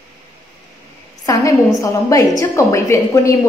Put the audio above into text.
Sáng ngày 6 tháng 7, trước cổng Bệnh viện Quân y.